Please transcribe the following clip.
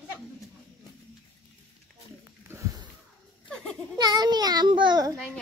Nani ambo.